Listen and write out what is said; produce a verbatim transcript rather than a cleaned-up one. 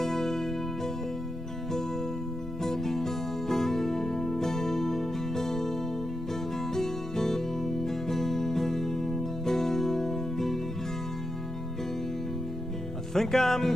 I think I'm